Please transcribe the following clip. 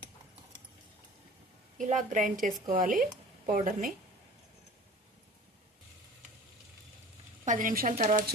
ఇలా గ్రైండ్ చేసుకోవాలి పౌడర్ని. 10 నిమిషాల తర్వాత.